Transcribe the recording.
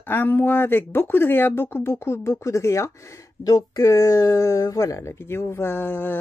Un mois avec beaucoup de réa, beaucoup, beaucoup, beaucoup de réa. Donc voilà, la vidéo va